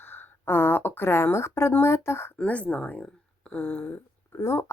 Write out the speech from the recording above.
окремих предметах, не знаю. Ну,